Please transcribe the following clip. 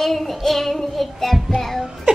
And hit that bell.